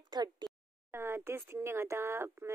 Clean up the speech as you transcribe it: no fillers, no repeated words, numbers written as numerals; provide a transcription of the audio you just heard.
30། ཏེ་སྟིང་ནེ་ང་ཏང་